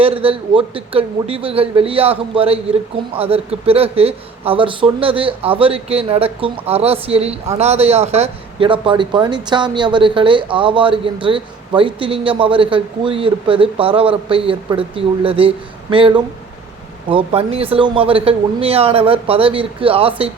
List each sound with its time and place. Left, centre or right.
0.0 s a man's voice: right